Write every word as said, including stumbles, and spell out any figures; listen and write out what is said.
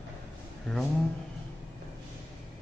Room.